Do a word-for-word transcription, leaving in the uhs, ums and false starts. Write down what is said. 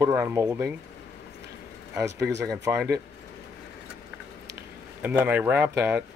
Put around molding as big as I can find it. And then I wrap that.